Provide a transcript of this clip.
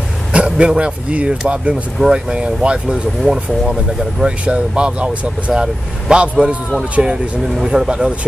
Been around for years. Bob Dumas is a great man. Wife Lou's a wonderful woman. They got a great show. And Bob's always helped us out. And Bob's Buddies was one of the charities, and then we heard about the other